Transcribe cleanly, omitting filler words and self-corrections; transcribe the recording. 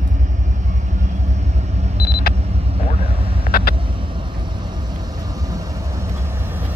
Four down.